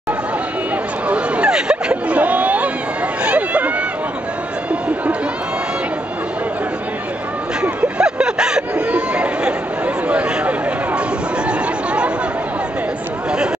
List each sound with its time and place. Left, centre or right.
1.0 s a sound: centre
3.3 s run: right
8.0 s chatter: centre